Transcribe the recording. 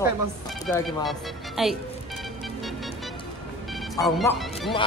使います。いただきます。はい。あ、うまっ。うま。